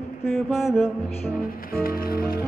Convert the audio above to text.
Ты поймешь.